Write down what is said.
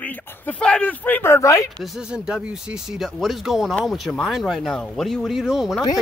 The Fabulous Freebird, right? This isn't WCC. What is going on with your mind right now? What are you doing? We're not.